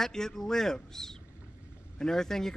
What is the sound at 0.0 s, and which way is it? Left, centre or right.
Speech, centre.